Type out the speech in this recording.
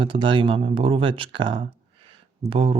To dalej mamy boróweczka.